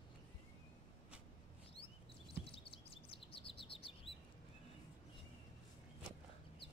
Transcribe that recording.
(no speech)